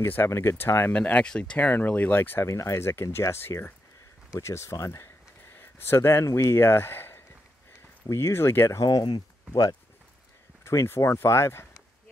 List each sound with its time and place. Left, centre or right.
0.3 s speech: left
0.9 s speech: left
2.4 s speech: left
4.7 s speech: left
5.0 s a sound: left
6.2 s speech: left
8.6 s speech: left
9.5 s speech: left
10.6 s speech: left